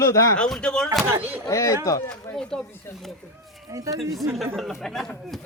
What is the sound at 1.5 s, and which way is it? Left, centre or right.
Speech, left.